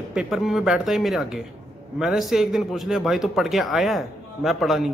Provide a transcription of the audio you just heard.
Paper में बैठता ही मेरे आगे। मैंने इससे एक दिन पूछ लिया, भाई तू पढ़ के आया है? मैं पढ़ा नहीं।